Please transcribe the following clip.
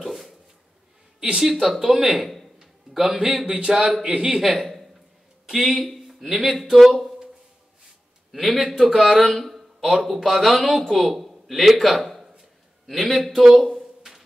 इसी तत्व में गंभीर विचार यही है कि निमित्त कारण और उपादानों को लेकर निमित्त।